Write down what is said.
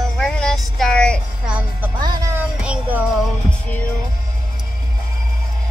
We're gonna start from the bottom and go to.